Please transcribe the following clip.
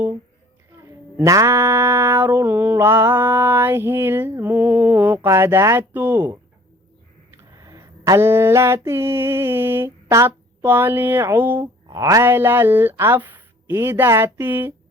নারুল্লাহিল মুকাদাতু আল্লাতী তাত্তালিউ আলাল আফইদাতি।